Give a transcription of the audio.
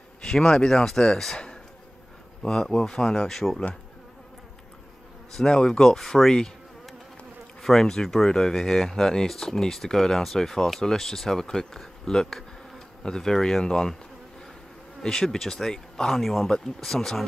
She might be downstairs, but we'll find out shortly. So now we've got 3 frames of brood over here that needs to go down so far. So let's just have a quick look at the very end one. It should be just a honey one, but sometimes